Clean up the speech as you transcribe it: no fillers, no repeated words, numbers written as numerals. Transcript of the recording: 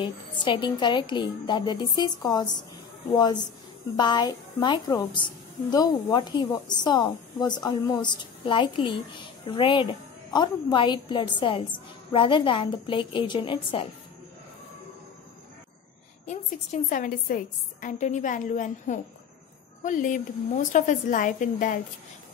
Stating correctly that the disease cause was by microbes, though what he saw was almost likely red or white blood cells rather than the plague agent itself. In 1676, Antony van Leeuwenhoek, who lived most of his life in Delft,